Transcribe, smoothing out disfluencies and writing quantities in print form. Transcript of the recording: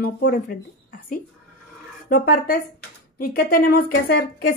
No por enfrente, así. Lo partes. ¿Y qué tenemos que hacer? Que